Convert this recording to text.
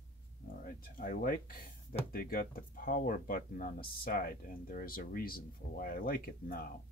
All right, I like that they got the power button on the side, and there is a reason for why I like it now.